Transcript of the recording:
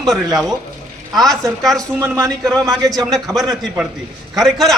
ભરી લાવો. આ સરકાર શું મનમાની કરવા માંગે છે, અમને ખબર નથી પડતી ખરેખર.